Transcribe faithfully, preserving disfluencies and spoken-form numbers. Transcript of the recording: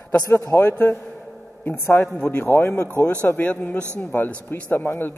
Das wird heute in Zeiten, wo die Räume größer werden müssen, weil es Priestermangel